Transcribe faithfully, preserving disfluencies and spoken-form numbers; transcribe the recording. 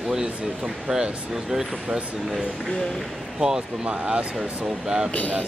What is it? Compressed. It was very compressed in there. Yeah. Pause, but my ass hurts so bad from that.